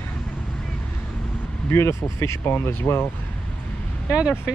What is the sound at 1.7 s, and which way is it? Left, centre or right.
Speech, left.